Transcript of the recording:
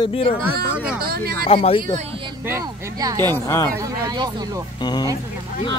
Miro. Amadito. ¿Quién? Ah.